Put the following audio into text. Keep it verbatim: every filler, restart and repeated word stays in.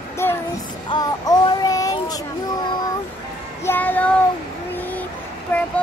There is uh, orange, blue, yellow, green, purple.